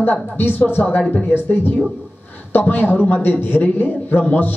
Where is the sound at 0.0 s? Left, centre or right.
Left.